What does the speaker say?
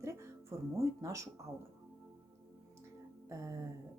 Формують нашу ауру.